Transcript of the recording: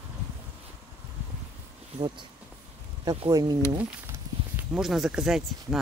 Вот такое меню. Можно заказать на